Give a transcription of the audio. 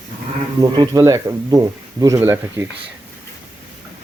Ну тут велика, ну, дуже велика кількість.